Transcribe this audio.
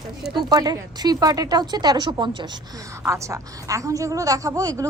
Two পার্টের, three পার্টেরটা হচ্ছে 1350। আচ্ছা, এখন যেগুলো দেখাবো এগুলো।